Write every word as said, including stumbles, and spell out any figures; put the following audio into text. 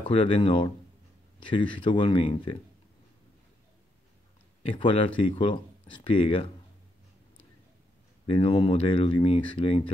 Corea del Nord ci è riuscita ugualmente. E qua l'articolo spiega del nuovo modello di missile.